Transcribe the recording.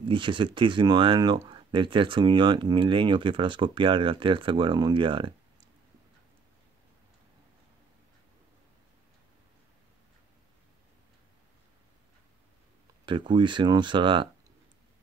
17° anno del terzo millennio che farà scoppiare la terza guerra mondiale. Per cui se non sarà